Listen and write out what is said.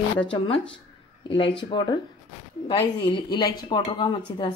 आधा चम्मच इलायची पाउडर। गाइस इलायची पाउडर को हम अच्छी तरह।